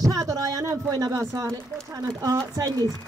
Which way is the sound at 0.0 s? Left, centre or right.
Right.